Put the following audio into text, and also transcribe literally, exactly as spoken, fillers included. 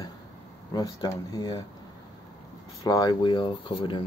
Rust down here. Flywheel covered in